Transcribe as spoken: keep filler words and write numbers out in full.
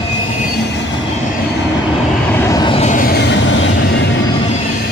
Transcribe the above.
(no speech)